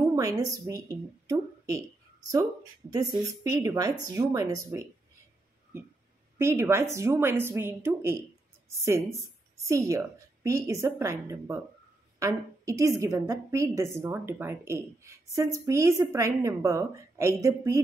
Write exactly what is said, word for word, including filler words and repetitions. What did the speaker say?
Minus V into A. So this is P divides U minus V. P divides U minus V into A. Since, see here, P is a prime number and it is given that P does not divide A. Since P is a prime number, either P